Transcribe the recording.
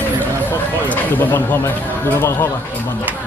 ดูบอลบอลพ่อไหมดูบอลบอลพ่อป่ะบอลบอล